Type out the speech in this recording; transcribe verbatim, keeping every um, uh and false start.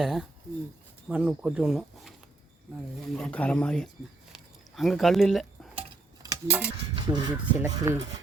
மண் கொட்டி விடணும். காலை மாதிரி அங்கே கல் இல்லை. முடிஞ்சிடுச்சு, எல்லாம் க்ளீன்.